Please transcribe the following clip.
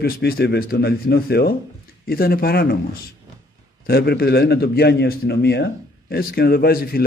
Όποιος πίστευε στον αληθινό Θεό ήταν παράνομος. Θα έπρεπε δηλαδή να τον πιάνει η αστυνομία έτσι και να τον βάζει φυλακή.